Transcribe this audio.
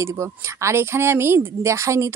দিব। আর এখানে আমি দেখাইনি।